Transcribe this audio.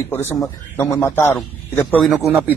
Por eso no me mataron. Y después vino con una pistola.